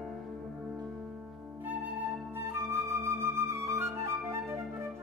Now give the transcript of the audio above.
(no speech)